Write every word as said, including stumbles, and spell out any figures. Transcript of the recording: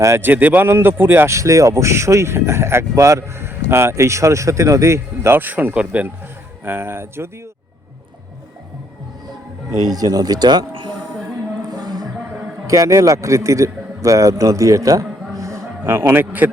যে দেবানন্দপুরে আসলে অবশ্যই একবার এই সরস্বতী নদী দর্শন করবেন। যদিও এই যে নদীটা ক্যানেল আকৃতির নদী, এটা অনেক ক্ষেত্রে।